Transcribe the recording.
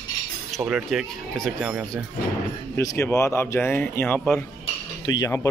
Chocolate cake ले सकते हैं आप यहाँ से। फिर इसके बाद आप जाएँ यहाँ पर, तो यहाँ पर।